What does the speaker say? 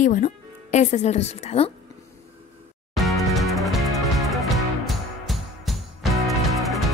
Y bueno, este es el resultado.